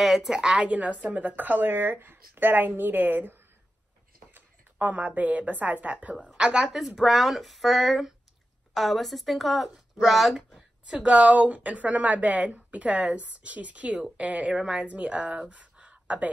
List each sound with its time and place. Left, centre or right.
0.0 s a woman's voice: centre
0.3 s a woman's voice: centre
0.6 s a woman's voice: right
4.7 s a woman's voice: right
6.1 s a woman's voice: centre
7.0 s speech: centre
10.9 s a woman's voice: right
15.5 s a sound: right